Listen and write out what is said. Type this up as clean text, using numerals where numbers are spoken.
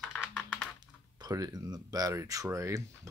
Put it in the battery tray.